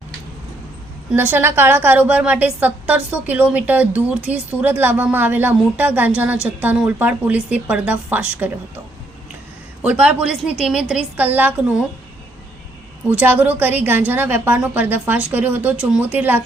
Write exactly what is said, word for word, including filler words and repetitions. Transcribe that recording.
નશાના કાળા કારોબાર માટે સત્તરસો કિલોમીટર દૂરથી સુરત લાવવામાં આવેલા મોટા ગાંજાના જથ્થાનો ઓલપાડ પોલીસે પર્દાફાશ કર્યો હતો. ઓલપાડ પોલીસની ટીમે ત્રીસ કલાકનો ઉજાગરો કરી ગાંજાના વેપારનો પર્દાફાશ કર્યો હતો. ચુમ્મોતેર લાખ.